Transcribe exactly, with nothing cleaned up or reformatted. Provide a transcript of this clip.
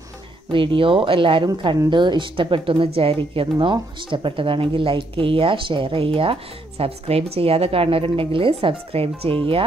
Video എല്ലാവരും കണ്ട് ഇഷ്ടപ്പെട്ടു എന്ന് വിചാരിക്കുന്നു. ഇഷ്ടപ്പെട്ടതാണെങ്കിൽ ലൈക്ക് ചെയ്യുക, ഷെയർ ചെയ്യുക, സബ്സ്ക്രൈബ് ചെയ്യാതെ കാണുന്നവരുണ്ടെങ്കിൽ സബ്സ്ക്രൈബ് ചെയ്യുക.